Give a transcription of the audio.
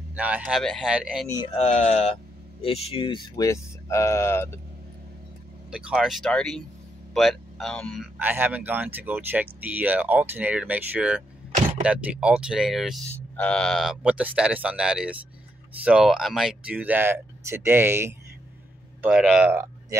Now I haven't had any issues with the car starting, but I haven't gone to go check the alternator to make sure that the alternators, what the status on that is. So I might do that today, but yeah.